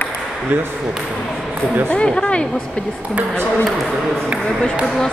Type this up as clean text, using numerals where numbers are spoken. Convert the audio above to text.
Или я с Фоксом? Стоп, я с Фоксом. Та грай, господи, з ким-небудь. Вибач, будь ласка.